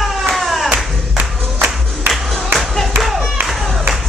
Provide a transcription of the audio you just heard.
Let's go!